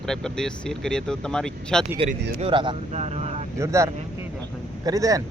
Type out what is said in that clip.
Subscribe કરી દઈએ, share કરીએ તો તમારી ઈચ્છાથી કરી દીધો. કેવું રાકા? જોરદાર કરી દે ને.